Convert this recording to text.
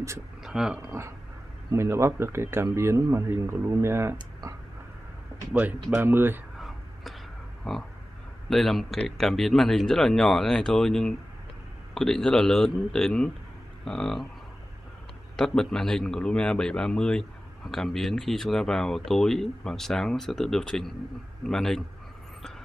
Mình đã bóc được cái cảm biến màn hình của Lumia 730. Đó. Đây là một cái cảm biến màn hình rất là nhỏ thế này thôi, nhưng quyết định rất là lớn đến tắt bật màn hình của Lumia 730. Và cảm biến khi chúng ta vào tối, vào sáng nó sẽ tự điều chỉnh màn hình.